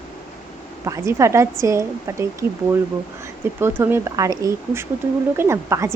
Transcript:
বাজি ফাটাচ্ছে, বাট কি বলবো যে প্রথমে আর এই কুশপুতুলগুলোকে না বাজি।